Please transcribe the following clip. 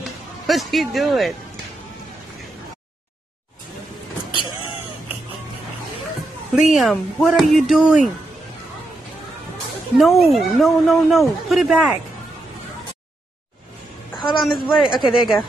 What are you doing? Liam, what are you doing? No, no, no, no. Put it back. Hold on, this blurry. Okay, there you go.